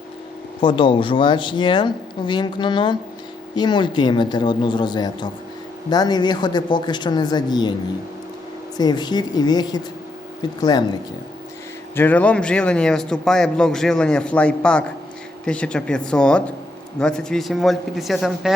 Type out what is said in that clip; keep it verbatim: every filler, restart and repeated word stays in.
Подовжувач є увімкнено і мультиметр одну з розеток. Дані виходи поки що не задіяні. Це є вхід і вихід під клемники. Джерелом живлення виступає блок живлення FlyPack тисяча п'ятсот двадцять вісім вольт п'ятдесят ампер.